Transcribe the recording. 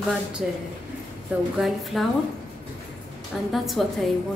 But the ugali flour, and that's what I want.